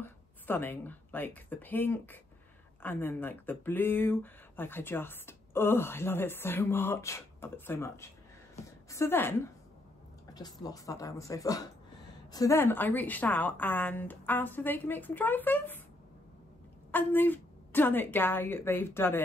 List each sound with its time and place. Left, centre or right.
0.0 s speech: centre
16.9 s speech: centre